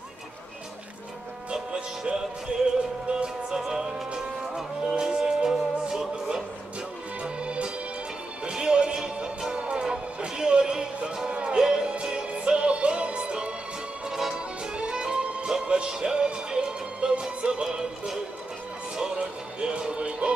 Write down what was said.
На площадке танцевальной музыка с утра. Трио Рита, Трио Рита, вертится фокстрот. На площадке танцевальной 41-й год.